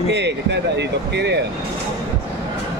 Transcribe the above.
Okey, kita tak jadi toke dia.